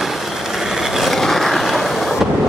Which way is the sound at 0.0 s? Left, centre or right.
Centre.